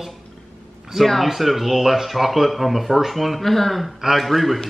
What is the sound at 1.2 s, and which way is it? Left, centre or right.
Speech, centre.